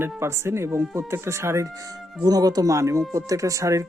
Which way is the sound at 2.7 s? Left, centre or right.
Right.